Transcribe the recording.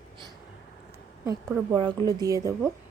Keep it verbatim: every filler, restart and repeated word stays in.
এক করে বড়াগুলো দিয়ে দেবো।